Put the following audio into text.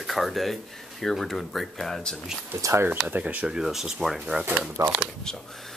Car day. Here we're doing brake pads and the tires. I think I showed you those this morning. They're out there on the balcony. So.